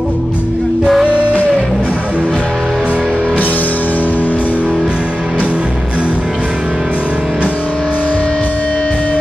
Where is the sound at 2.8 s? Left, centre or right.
Right.